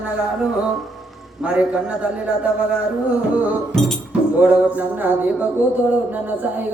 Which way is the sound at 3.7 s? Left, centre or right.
Centre.